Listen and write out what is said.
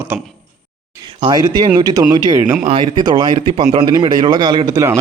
1897-നും 1912-നും ഇടയിലുള്ള കാലഘട്ടത്തിലാണ്.